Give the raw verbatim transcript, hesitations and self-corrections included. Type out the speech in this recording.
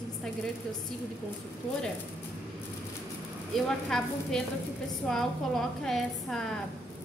Instagram que eu sigo de construtora, eu acabo vendo que o pessoal coloca essa...